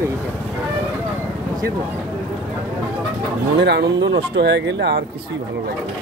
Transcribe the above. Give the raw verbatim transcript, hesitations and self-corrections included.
মনের আনন্দ নষ্ট হয়ে গেলে আর কিছুই ভালো লাগে না।